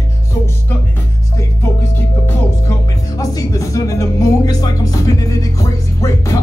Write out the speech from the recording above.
So stunting, stay focused, keep the flows coming. I see the sun and the moon, it's like I'm spinning at a crazy rate.